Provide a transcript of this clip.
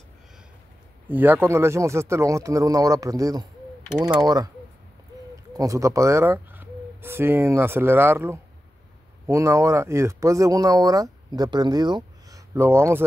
Y ya cuando le echemos este lo vamos a tener una hora prendido. Una hora. Con su tapadera, sin acelerarlo. Una hora. Y después de una hora de prendido, lo vamos a